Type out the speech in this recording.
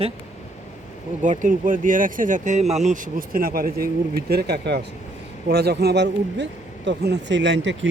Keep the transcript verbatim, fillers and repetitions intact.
ও গর্তের উপরে দিয়ে রাখছে যাতে মানুষ বুঝতে না পারে যে ওর ভিতরে কাঁকড়া আছে। ওরা যখন আবার উঠবে তখন হচ্ছে এই লাইনটা।